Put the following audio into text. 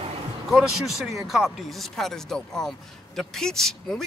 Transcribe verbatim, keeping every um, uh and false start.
Go to Shoe City and cop these. This pattern's dope. Um, the peach, when we